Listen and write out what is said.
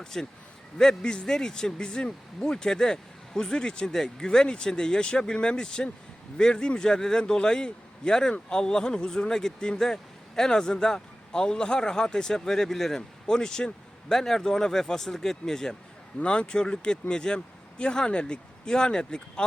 İçin ve bizler için, bizim bu ülkede huzur içinde, güven içinde yaşayabilmemiz için verdiği mücadeleden dolayı yarın Allah'ın huzuruna gittiğimde en azından Allah'a rahat hesap verebilirim. Onun için ben Erdoğan'a vefasızlık etmeyeceğim. Nankörlük etmeyeceğim. İhanetlik.